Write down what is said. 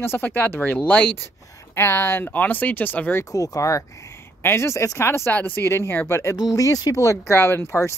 And stuff like that. They're very light and honestly just a very cool car. And it's kind of sad to see it in here, but at least people are grabbing parts.